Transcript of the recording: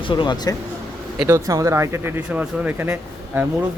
Showroom আছে। এটা হচ্ছে আমাদের আরেকটা ট্রেডিশনাল শোরুম। এখানে মুরব্বী।